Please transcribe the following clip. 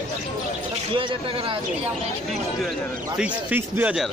2000 টাকা আছে। ফিক্স 2000।